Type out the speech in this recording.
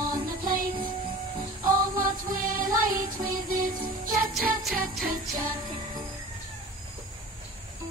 On the plate. Oh, what will I eat with it? Cha cha cha cha cha.